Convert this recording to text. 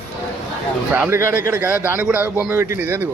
Family card ఇక్కడ కదా, దాన్ని కూడా అవే బొమ్మ పెట్టింది. ఇదేంది?